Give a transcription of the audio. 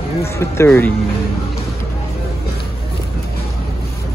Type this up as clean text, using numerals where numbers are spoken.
2 for 30.